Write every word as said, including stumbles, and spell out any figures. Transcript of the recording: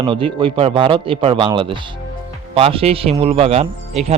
নদী, ওই পার ভারত, এপার বাংলাদেশ। পাশেই শিমুল বাগান। এখানে।